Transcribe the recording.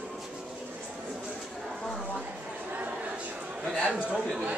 And Adams told me to do.